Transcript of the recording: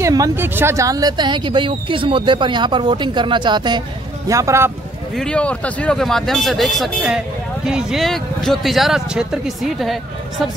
मन की इच्छा जान लेते हैं कि भाई वो किस मुद्दे पर यहाँ पर वोटिंग करना चाहते हैं। यहाँ पर आप वीडियो और तस्वीरों के माध्यम से देख सकते हैं कि ये जो तिजारा क्षेत्र की सीट है सबसे।